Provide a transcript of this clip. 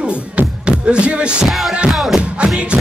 Let's give a shout out. I need